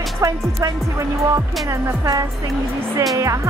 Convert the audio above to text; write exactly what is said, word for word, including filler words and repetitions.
It's twenty twenty when you walk in and the first thing you see.